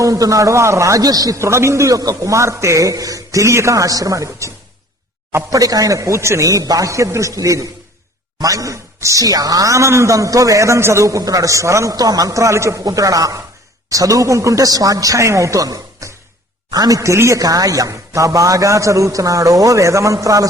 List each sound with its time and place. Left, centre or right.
0.0 s a man's voice: right
1.4 s a man's voice: right